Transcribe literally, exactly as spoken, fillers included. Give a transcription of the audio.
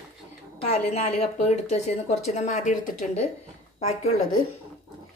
പാല് നാല് കപ്പ് എടുത്ത് വെച്ചിരുന്ന് കുറച്ച് നമ്മൾ ആദ്യം എടുത്തിട്ടുണ്ട്. ബാക്കിയുള്ളത്.